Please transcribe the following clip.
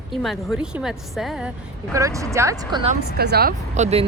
І мед, горіх і мед, все. Коротше, дядько нам сказав один.